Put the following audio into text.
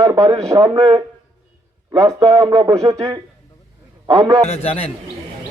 বাড়ির সামনে রাস্তায় আমরা বসেছি। আমরা জানেন।